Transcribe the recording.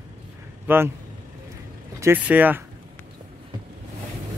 Vâng, chiếc xe.